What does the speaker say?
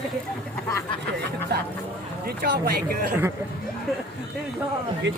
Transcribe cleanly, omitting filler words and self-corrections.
นี่ชอบไปเกิน